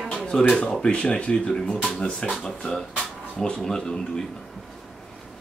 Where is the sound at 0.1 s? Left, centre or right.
Centre.